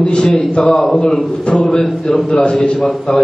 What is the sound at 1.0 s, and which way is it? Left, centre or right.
Speech, left.